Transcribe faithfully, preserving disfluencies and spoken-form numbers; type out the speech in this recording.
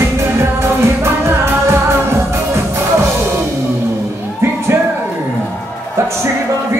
Winogrono i banana. Pięknie! Tak się bawi.